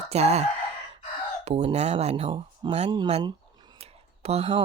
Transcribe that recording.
จ้า ปูนาบ้านเฮามันมัน พอเฮา